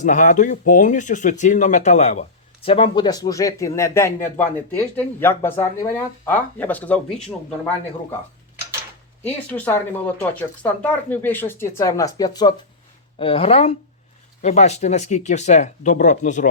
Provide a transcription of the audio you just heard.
Нагадую, повністю суцільно металева. Це вам буде служити не день, не два, не тиждень, як базарний варіант, а, я би сказав, вічно в нормальних руках. І слюсарний молоточок стандартний в більшості, це в нас 500 грам. Ви бачите, наскільки все добротно зроблено.